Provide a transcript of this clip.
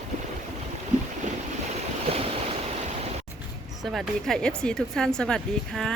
สวัสดีค่ะ FC ทุกท่านสวัสดีค่